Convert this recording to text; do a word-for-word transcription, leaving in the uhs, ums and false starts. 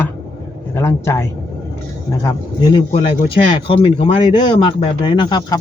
ให้กำลังใจ นะครับ อย่าลืมกดไลค์กดแชร์คอมเมนต์เข้ามาได้เด้อมักแบบไหนนะครับครับ